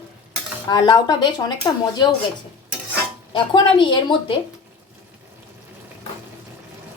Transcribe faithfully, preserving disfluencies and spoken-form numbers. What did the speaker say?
আর লাউটা বেশ অনেকটা মজেও গেছে। এখন আমি এর মধ্যে